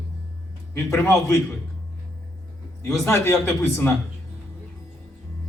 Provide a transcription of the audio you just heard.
Він приймав виклик. І ви знаєте, як написано?